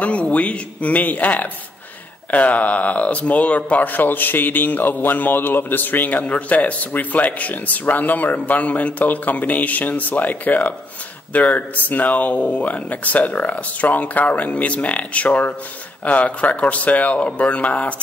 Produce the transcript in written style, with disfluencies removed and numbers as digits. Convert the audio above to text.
We may have smaller partial shading of one module of the string under test, reflections, random or environmental combinations like dirt, snow, and etc., strong current mismatch, or crack or cell or burn mask.